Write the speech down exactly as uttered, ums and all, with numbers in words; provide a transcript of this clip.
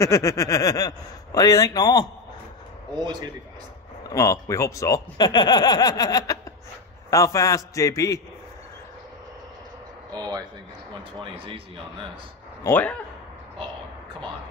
What do you think, Noel? Oh, it's gonna be fast. Well, we hope so. How fast, J P? Oh, I think one twenty is easy on this. Oh, yeah? Oh, come on.